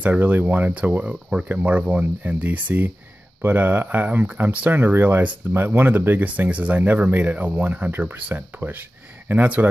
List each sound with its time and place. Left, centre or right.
0.0 s speech: right